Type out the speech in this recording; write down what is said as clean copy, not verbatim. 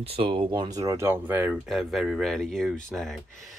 Or ones that I don't very, very rarely use now.